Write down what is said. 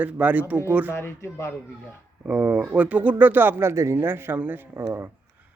বাড়ি পুকুর? বাড়িতে 12 বিঘা। ও, ওই পুকুরটা তো আপনাদেরই না সামনে? ও।